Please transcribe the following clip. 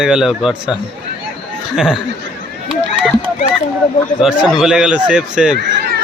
গেল Godson, Godson বলে গেল সেভ সেভ।